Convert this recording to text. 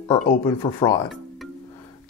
are open for fraud.